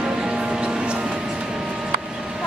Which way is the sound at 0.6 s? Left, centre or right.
Right.